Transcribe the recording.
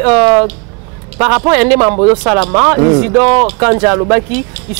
Par rapport ya nde mambo ezosalama, Isidore Kanja alobaki.